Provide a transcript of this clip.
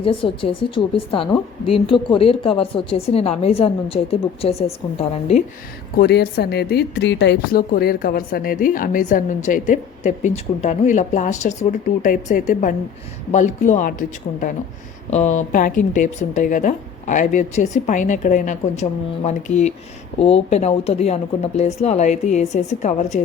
Sizes వచ్చేసి చూపిస్తాను. దీంట్లో కొరియర్ కవర్స్ వచ్చేసి నేను అమెజాన్ నుంచి అయితే బుక్ చేసేసుకుంటానండి. కొరియర్స్ అనేది 3 టైప్స్లో కొరియర్ కవర్స్ అనేది అమెజాన్ నుంచి అయితే తెప్పించుకుంటాను. ఇలా ప్లాస్టర్స్ కూడా 2 టైప్స్ అయితే బల్క్లో ఆర్డర్ ఇచ్చుకుంటాను. ప్యాకింగ్ టేప్స్ ఉంటాయి కదా, అవి వచ్చేసి పైన ఎక్కడైనా కొంచెం మనకి ఓపెన్ అవుతుంది అనుకున్న ప్లేస్లో అలా అయితే వేసేసి కవర్.